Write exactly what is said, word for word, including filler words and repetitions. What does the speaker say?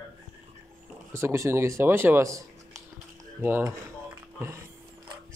Gusto gusto niya guys. Yavaş yavaş. Ya.